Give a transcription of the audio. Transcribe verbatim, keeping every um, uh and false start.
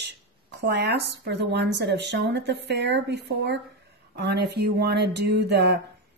Class for the ones that have shown at the fair before on if you want to do the